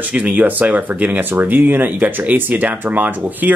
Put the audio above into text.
UScellular for giving us a review unit. You got your AC adapter module here.